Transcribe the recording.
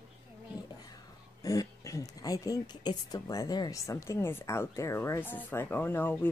Yeah. I think it's the weather. Something is out there where it's just like, oh no, we.